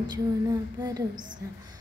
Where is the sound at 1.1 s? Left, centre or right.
Right.